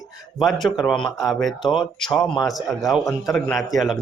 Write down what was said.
વાત જો કરવામાં આવે તો 6 માસ અગાઉ અંતર્જ્ઞાતીય લગ્ન.